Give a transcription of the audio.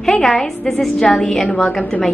Hey guys, this is Jelly and welcome to my